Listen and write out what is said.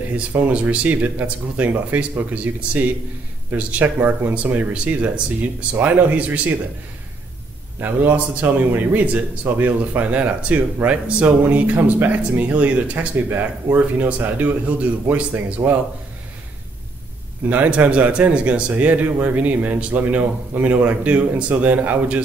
His phone has received it. That's the cool thing about Facebook is you can see there's a check mark when somebody receives that. So I know he's received it. Now it'll also tell me when he reads it, so I'll be able to find that out too, right? So when he comes back to me, he'll either text me back, or if he knows how to do it, he'll do the voice thing as well. 9 times out of 10, he's going to say, yeah, dude, whatever you need, man. Just let me know what I can do. And so then I would just